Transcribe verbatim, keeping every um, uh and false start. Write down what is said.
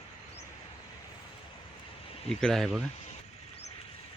इकडं आहे बघा.